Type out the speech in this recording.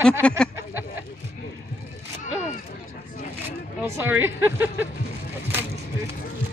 Oh, sorry.